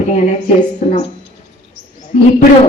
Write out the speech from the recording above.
అనేది చేస్తున్నాం. ఇప్పుడు.